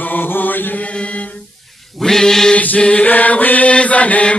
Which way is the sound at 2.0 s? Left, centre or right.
Centre.